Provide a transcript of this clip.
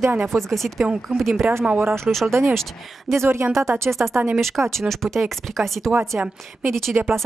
De ani a fost găsit pe un câmp din preajma orașului Șoldănești. Dezorientat, acesta sta nemișcat și nu-și putea explica situația. Medicii deplasați